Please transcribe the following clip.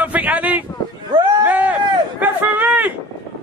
Something, Ali? Ref! Referee!